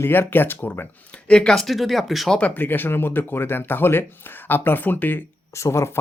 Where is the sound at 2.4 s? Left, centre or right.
Left.